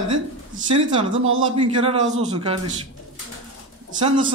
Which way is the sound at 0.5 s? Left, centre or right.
Centre.